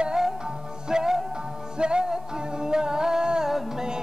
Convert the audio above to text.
Say that you love me.